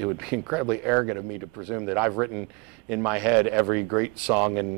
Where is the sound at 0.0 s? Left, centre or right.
Centre.